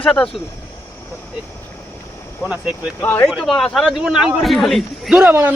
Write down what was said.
সাথে শুধু। কোন আছে একটু একটু। হ্যাঁ, এই তো বাড়া, সারা জীবন নাম করেছি খালি দূরে বাড়া।